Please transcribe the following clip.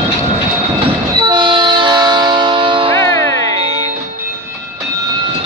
Hey!